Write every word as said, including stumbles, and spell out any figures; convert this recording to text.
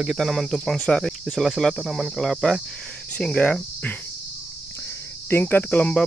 Bagi tanaman tumpang sari di sela-sela tanaman kelapa, sehingga tingkat kelembapan.